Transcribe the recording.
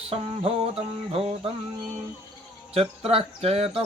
సంభూతం భూతం చిత్రః కేతు.